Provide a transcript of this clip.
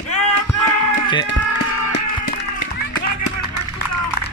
Oke.